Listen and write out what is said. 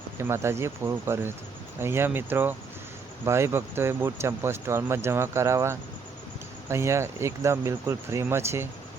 એ માતાજીએ પૂરું કર્યું હતું. અહીંયા મિત્રો, ભાઈ ભક્તોએ બૂટ ચંપલ સ્ટોલમાં જમા કરાવવા અહીંયા એકદમ બિલકુલ ફ્રીમાં છે.